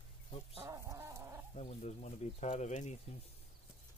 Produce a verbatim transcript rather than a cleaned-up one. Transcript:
Oops. That one doesn't want to be part of anything.